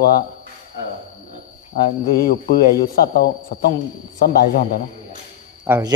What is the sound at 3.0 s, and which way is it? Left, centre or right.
Speech, left.